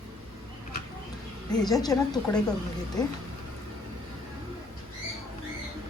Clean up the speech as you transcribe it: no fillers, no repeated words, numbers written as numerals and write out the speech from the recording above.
भेजाचे ना तुकडे करून घेते.